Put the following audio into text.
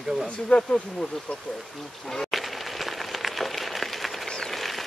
Сюда тоже можно попасть.